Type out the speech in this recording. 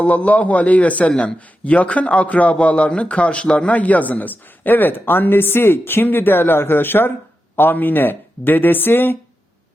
Sallallahu aleyhi ve sellem yakın akrabalarını karşılarına yazınız. Evet, annesi kimdi değerli arkadaşlar? Amine. Dedesi?